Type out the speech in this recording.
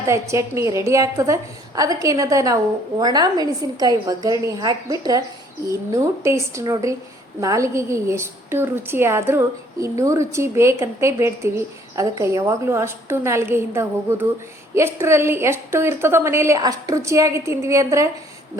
Chutney ready ಆಗ್ತದೆ. ಅದಕ್ಕೇನದ ನಾವು ಒಣ ಮೆಣಸಿನ್ಕಾಯಿ ಒಗ್ಗರಣೆ ಹಾಕಿಬಿಟ್ರೆ ಇನ್ನೂ ಟೇಸ್ಟ್ ನೋಡ್ರಿ. ನಾಲಿಗೆಗೆ ಎಷ್ಟು ರುಚಿ ಆದರೂ ಇನ್ನೂ ರುಚಿ ಬೇಕಂತೆ ಬೇಡ್ತೀವಿ. ಅದಕ್ಕೆ ಯಾವಾಗಲೂ ಅಷ್ಟು ನಾಲಿಗೆಯಿಂದ ಹೋಗೋದು. ಎಷ್ಟರಲ್ಲಿ ಎಷ್ಟು ಇರ್ತದೋ ಮನೆಯಲ್ಲಿ ಅಷ್ಟು ರುಚಿಯಾಗಿ ತಿಂದ್ವಿ ಅಂದ್ರೆ.